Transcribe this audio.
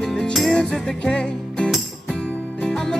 In the dunes of the Cape.